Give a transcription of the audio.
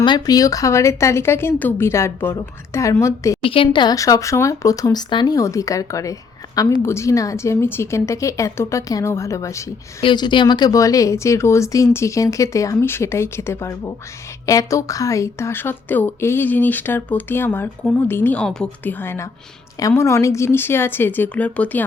আমার প্রিয় খাবারের তালিকা কিন্তু বিরাট বড়, তার মধ্যে চিকেনটা সবসময় প্রথম স্থানই অধিকার করে। আমি বুঝি না যে আমি চিকেনটাকে এতটা কেন ভালোবাসি। কেউ যদি আমাকে বলে যে রোজ দিন চিকেন খেতে, আমি সেটাই খেতে পারবো। এত খাই তা সত্ত্বেও এই জিনিসটার প্রতি আমার কোনো দিনই অভক্তি হয় না। এমন অনেক জিনিসই আছে যেগুলোর প্রতি।